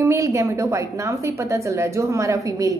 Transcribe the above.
Female gametophyte नाम से ही पता चल रहा है, जो हमारा फीमेल।